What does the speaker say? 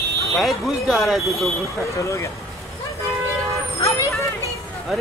भाई घुस जा रहा है तू तो। चलो गया।